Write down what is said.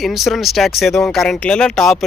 Insurance tax எதுவும் கரண்ட்ல இல்லை. டாப்.